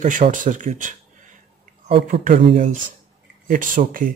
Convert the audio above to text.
A short circuit. Output terminals, it's okay.